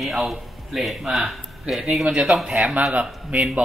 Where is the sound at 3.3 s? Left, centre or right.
Right.